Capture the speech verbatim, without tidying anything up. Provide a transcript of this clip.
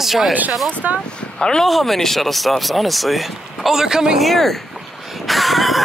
One Let's try it. Shuttle stop? I don't know how many shuttle stops, honestly. Oh, they're coming here.